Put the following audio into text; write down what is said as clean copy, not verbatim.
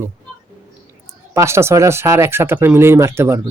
5টা 6টা সার একসাথে আপনি মিলিয়ে মারতে পারবেন।